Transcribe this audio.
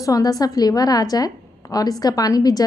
सौंधा सा फ्लेवर आ जाए और इसका पानी भी जल।